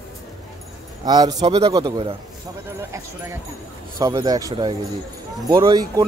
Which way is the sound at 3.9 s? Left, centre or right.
Centre.